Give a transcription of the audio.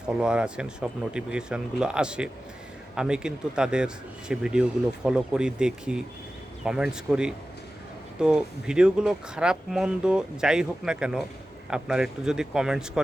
Follower আছেন, সব নোটিফিকেশানগুলো আসে। আমি কিন্তু তাদের সে ভিডিওগুলো ফলো করি, দেখি, কমেন্টস করি। তো ভিডিওগুলো খারাপ মন্দ যাই হোক না কেন, আপনারা একটু যদি কমেন্টস করেন।